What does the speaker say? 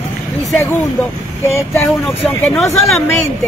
Y segundo, que esta es una opción que no solamente